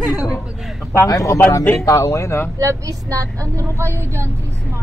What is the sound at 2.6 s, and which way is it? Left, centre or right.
A woman's voice, right.